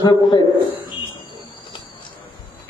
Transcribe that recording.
कुठे आहेत?